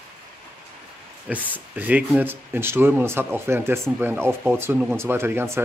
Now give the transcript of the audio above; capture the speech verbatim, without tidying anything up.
Es regnet in Strömen und es hat auch währenddessen, während Aufbau, Zündung und so weiter die ganze Zeit